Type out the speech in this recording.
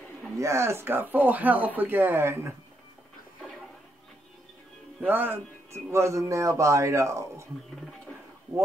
Yes, got full health again. That was a nail bite though.